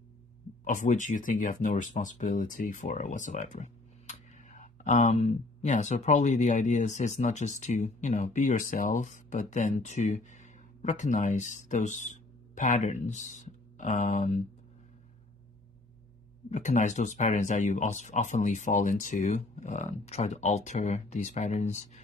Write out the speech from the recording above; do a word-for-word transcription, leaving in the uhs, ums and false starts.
of which you think you have no responsibility for whatsoever. Um, yeah, so probably the idea is, is not just to, you know, be yourself, but then to recognize those patterns, um, recognize those patterns that you oftenly fall into, uh, try to alter these patterns.